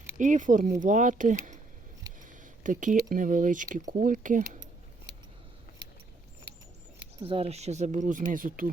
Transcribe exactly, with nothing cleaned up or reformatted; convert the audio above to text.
І формувати такі невеличкі кульки. Зараз ще заберу знизу ту.